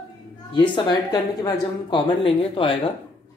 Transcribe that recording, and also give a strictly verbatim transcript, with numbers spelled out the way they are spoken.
ये सब ऐड करने के बाद जब हम कॉमन लेंगे तो आएगा।